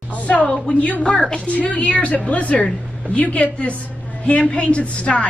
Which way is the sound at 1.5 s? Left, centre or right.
Left.